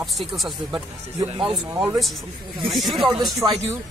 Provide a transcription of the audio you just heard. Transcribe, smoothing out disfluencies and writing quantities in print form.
Obstacles as well, but you should always try to.